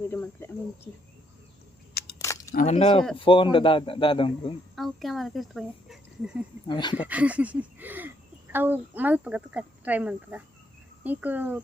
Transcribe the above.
Video ಮಲ್ಪಲೆ ಮುಂಚೆ. ಅವಂಡ phone ದಾದ ದಾದ ಉಂಟು. ಅವು ಕ್ಯಾಮರಾ ತಿರ್ತು ಅವು ಮಲ್ಪಗ ತುಕ ಟ್ರೈ ಮಲ್ಪಗ ನೀಕು.